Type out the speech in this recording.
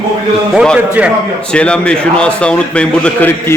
Bol kepçe. Selam Bey, şunu asla unutmayın. Burada kırık değil.